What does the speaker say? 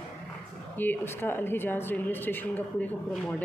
ये उसका अल हिजाज़ railway station का पूरे का पूरा मॉडल।